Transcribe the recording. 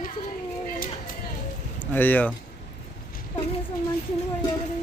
అయ్యో. కనీసం మంచిని కూడా ఎవరు.